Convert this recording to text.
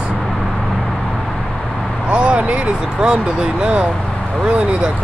All I need is the chrome delete now. I really need that.